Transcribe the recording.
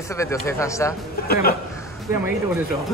全てを生産した。富山いいとこでしょ。